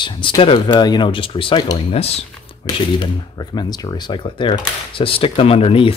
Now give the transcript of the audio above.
Instead of, you know, just recycling this, which it even recommends to recycle it there, so stick them underneath.